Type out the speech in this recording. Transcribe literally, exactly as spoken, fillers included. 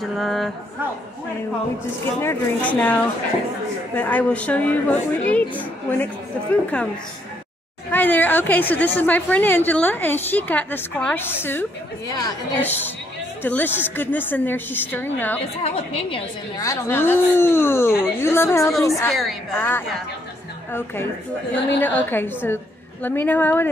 Angela, and we're just getting our drinks now. But I will show you what we eat when it, the food comes. Hi there. Okay, so this is my friend Angela, and she got the squash soup. Yeah, and there's delicious goodness in there. She's stirring up. There's jalapenos in there. I don't know. Ooh, you love A little jalapenos. scary, but I, yeah. Okay, let me know. Okay, so let me know how it is.